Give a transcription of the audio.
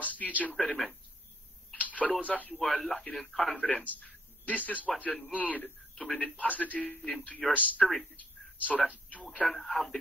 Speech impediment, for those of you who are lacking in confidence, this is what you need to be deposited into your spirit so that you can have the